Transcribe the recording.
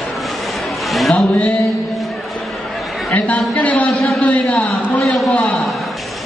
Daude, eta azkenekoan sartu dira Poliokoa.